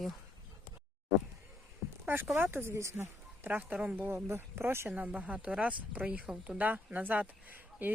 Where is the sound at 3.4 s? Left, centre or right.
Right.